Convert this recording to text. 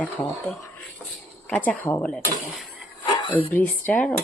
খাওয়াতে, কাঁচা খাওয়া বলে এটাকে। ওই ব্রিজটার।